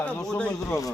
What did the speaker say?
Ну що ми зробимо?